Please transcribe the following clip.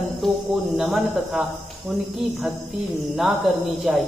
संतों को नमन तथा उनकी भक्ति ना करनी चाहिए।